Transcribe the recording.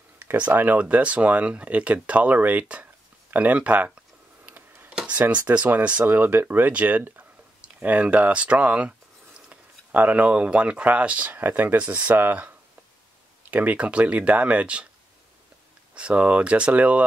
Because I know this one, it could tolerate an impact. Since this one is a little bit rigid and strong, I don't know, one crash, I think this is can be completely damaged. So just a little